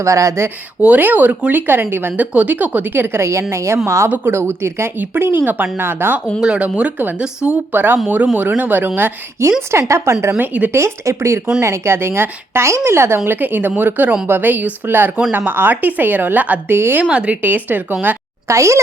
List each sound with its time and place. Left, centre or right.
0.0 s speech: right
0.8 s speech: right
2.3 s a woman's voice: right
6.4 s speech: centre
7.7 s speech: right
9.4 s a woman's voice: right
10.4 s speech: right
10.7 s a woman's voice: right
16.7 s speech: right
17.0 s speech: right
17.4 s speech: right
18.4 s speech: right